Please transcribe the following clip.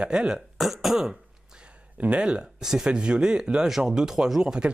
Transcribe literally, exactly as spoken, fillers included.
Elle, Nell s'est faite violer, là, genre deux trois jours, enfin quelques